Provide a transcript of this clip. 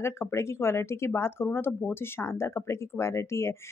अगर कपड़े की क्वालिटी की बात करूँ ना तो बहुत ही शानदार कपड़े की क्वालिटी है।